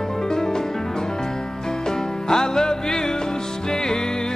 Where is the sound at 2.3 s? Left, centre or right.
Centre.